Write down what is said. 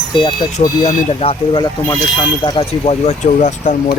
এই একটা ছবি আমি রাতের বেলা তোমাদের সামনে দেখাচ্ছি বজবজ চৌরাস্তার মোড়ে।